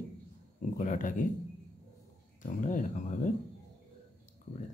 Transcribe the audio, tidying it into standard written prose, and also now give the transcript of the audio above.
গলাটাকে তোমরা এরকমভাবে করে।